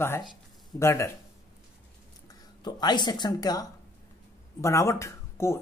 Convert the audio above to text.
है गर्डर। तो I section का बनावट को।